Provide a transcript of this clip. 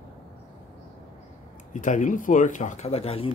E tá vindo flor aqui, ó. Cada galinha.